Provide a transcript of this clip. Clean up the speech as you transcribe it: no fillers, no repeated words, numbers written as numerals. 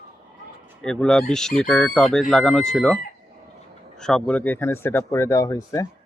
এগুলা 20 লিটারের টবে লাগানো ছিল, সবগুলোকে এখানে সেট আপ করে দেওয়া হয়েছে।